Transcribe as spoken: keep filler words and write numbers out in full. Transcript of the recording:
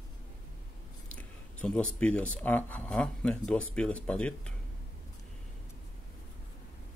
São duas pilhas A A A, né? Duas pilhas palito.